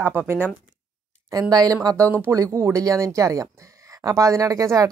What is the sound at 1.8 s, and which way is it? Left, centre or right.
Speech, right.